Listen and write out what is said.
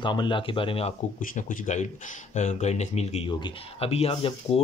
Common law के बारे में आपको कुछ ना कुछ गाइडेंस मिल गई होगी। अभी आप जब कोर्ट।